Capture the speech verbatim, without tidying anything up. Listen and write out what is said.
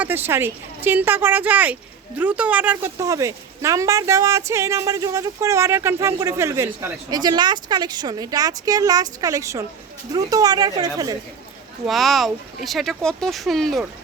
হাতের শাড়ি, চিন্তা করা যায়? দ্রুত অর্ডার করতে হবে। নাম্বার দেওয়া আছে, এই নাম্বারে যোগাযোগ করে অর্ডার কনফার্ম করে ফেলবেন। এই যে লাস্ট কালেকশন, এটা আজকের লাস্ট কালেকশন, দ্রুত অর্ডার করে ফেলেন। ওয়াও, এই শাড়িটা কত সুন্দর।